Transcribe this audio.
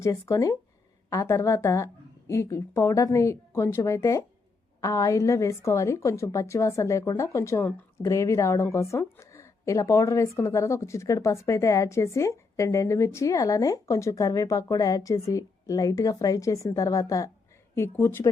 చేసుకొని ఆ తర్వాత ఈ పౌడర్ని కొంచెం అయితే ఆ ఆయిల్లో వేసుకోవాలి. కొంచెం పచ్చివాసన లేకుండా కొంచెం గ్రేవీ రావడం కోసం ఇలా పౌడర్ వేసుకున్న తర్వాత ఒక చిటికెడు పసుపు అయితే యాడ్ చేసి 2 ఎండుమిర్చి అలానే కొంచెం కరివేపాకు కూడా యాడ్ చేసి లైట్గా ఫ్రై చేసిన తర్వాత ఈ కూర్చి.